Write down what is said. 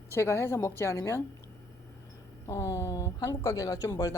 제가 해서 먹지 않으면 한국 가게가 좀 멀다.